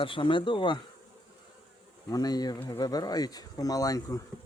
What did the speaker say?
Перша медова. Вони її вибирають помаленьку.